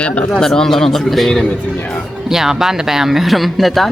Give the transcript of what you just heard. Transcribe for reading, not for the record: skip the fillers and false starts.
Ebatları ondan olabilir. Beğenemedim ya. Ya ben de beğenmiyorum. Neden?